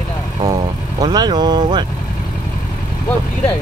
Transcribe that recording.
Oh, online or what? Buat pergi kedai.